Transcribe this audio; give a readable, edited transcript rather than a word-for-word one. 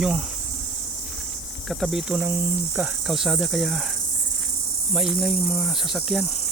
Katabi ito ng kalsada kaya maingay yung mga sasakyan.